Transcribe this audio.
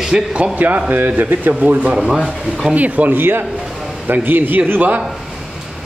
Schnitt kommt ja, der wird ja wohl, warte mal, die kommen von hier, dann gehen hier rüber.